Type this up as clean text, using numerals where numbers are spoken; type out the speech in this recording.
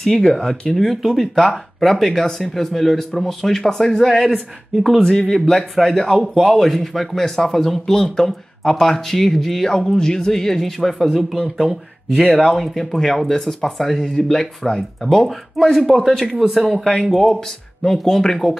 Siga aqui no YouTube, tá? Para pegar sempre as melhores promoções de passagens aéreas, inclusive Black Friday, ao qual a gente vai começar a fazer um plantão a partir de alguns dias aí. A gente vai fazer o plantão geral em tempo real dessas passagens de Black Friday, tá bom? O mais importante é que você não caia em golpes, não compre em qualquer